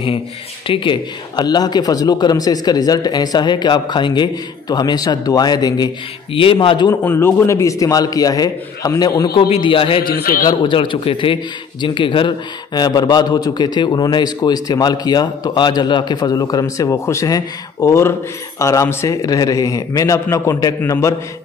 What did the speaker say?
हैं। ठीक है, अल्लाह के फ़ज़ल करम से इसका रिज़ल्ट ऐसा है कि आप खाएंगे तो हमेशा दुआएं देंगे। ये माजून उन लोगों ने भी इस्तेमाल किया है, हमने उनको भी दिया है जिनके घर उजड़ चुके थे, जिनके घर बर्बाद हो चुके थे, उन्होंने इसको इस्तेमाल किया तो आज अल्लाह के फ़ज़ल करम से वो खुश हैं और आराम से रह रहे हैं। मैंने अपना कॉन्टैक्ट नंबर।